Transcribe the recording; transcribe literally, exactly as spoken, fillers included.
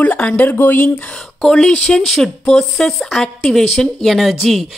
Undergoing collision should possess activation energy.